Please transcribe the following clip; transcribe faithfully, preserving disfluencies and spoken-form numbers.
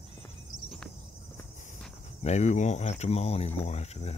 Maybe we won't have to mow anymore after this.